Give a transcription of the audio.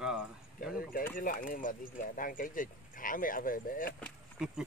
Cái loại này mà đang cháy dịch thả mẹ về bể.